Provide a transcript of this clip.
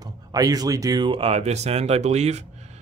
I usually do this end, I believe.